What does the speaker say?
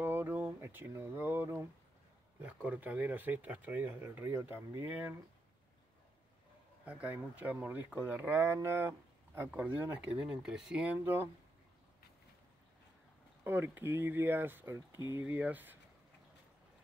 Echinodorum, las cortaderas estas traídas del río también. Acá hay mucho mordisco de rana, acordeones que vienen creciendo, orquídeas, orquídeas.